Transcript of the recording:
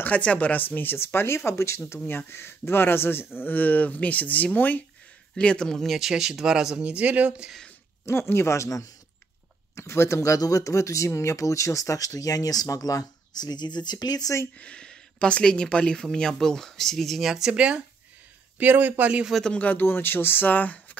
Хотя бы раз в месяц полив. Обычно это у меня 2 раза в месяц зимой. Летом у меня чаще 2 раза в неделю. Ну, неважно. В этом году, в эту зиму у меня получилось так, что я не смогла следить за теплицей. Последний полив у меня был в середине октября. Первый полив в этом году начался в